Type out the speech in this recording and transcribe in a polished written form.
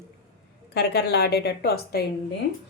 కరకరలాడేటట్టు వస్తాయండి.